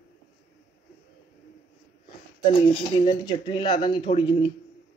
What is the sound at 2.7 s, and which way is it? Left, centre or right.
Speech, centre.